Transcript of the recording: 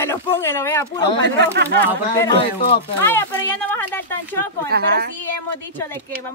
Lo ponga, lo vea puro padrón. No, porque no. Vaya, pero ya no vas a andar tan choco. Pero sí hemos dicho de que vamos.